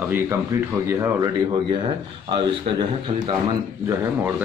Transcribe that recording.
अब ये कंप्लीट हो गया है, ऑलरेडी हो गया है। अब इसका जो है खाली दामन जो है मोड़।